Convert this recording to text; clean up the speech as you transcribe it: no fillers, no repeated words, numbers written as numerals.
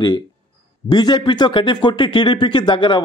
బీజేపీతో కటిఫ్ కొట్టి టీడీపీకి దగ్గర.